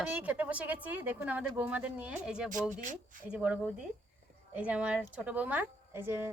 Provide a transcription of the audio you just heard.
আমি খেতে বসে গেছি, দেখুন আমাদের বৌমাদের নিয়ে। এই যে বৌদি, এই যে বড় বৌদি, এই যে আমার ছোট বৌমা, এই যে।